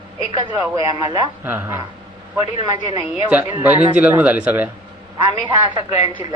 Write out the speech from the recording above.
एकच भाऊ आहे आम्हाला. हां हां वडील माझे नाहीये. त्या वडील लहान बहिणींची लग्न झाली सगळ्या? आम्ही हा सगळ्यांची.